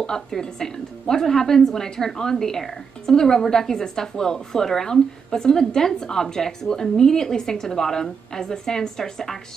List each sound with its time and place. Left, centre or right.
0.0 s a woman's voice: centre